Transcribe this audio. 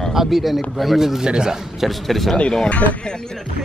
I beat that nigga, bro. He really Check this out. Check this out. Nigga don't want.